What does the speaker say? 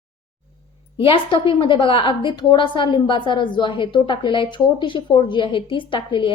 या स्टफिंगमध्ये बघा अगदी थोडासा लिंबाचा रस जो आहे तो टाकलेला आहे, छोटीशी फोड जी आहे तीच टाकलेली आहे.